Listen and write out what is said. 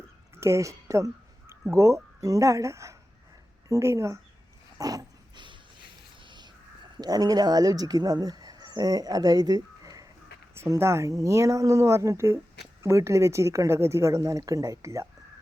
കേഷ്ടം go ഉണ്ടാടാ ഉണ്ടേനുവാ. ഞാനിങ്ങനെ ആലോചിക്കുന്നതാണ്, അതായത് സ്വന്തം അനിയനാണെന്ന് പറഞ്ഞിട്ട് വീട്ടിൽ വെച്ചിരിക്കേണ്ട ഗതികേടൊന്നും എനിക്കുണ്ടായിട്ടില്ല.